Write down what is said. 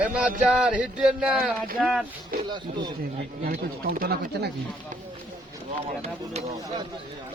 মাজার হিট না। টনটনা করছে নাকি?